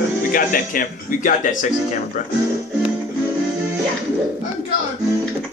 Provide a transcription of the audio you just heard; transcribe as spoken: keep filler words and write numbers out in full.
We got that cam. We got that sexy camera, bro. I'm gone.